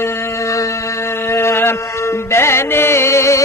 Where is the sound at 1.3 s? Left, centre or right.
Left.